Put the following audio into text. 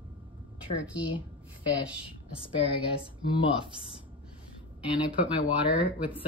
Turkey, fish, asparagus, muffs. And I put my water with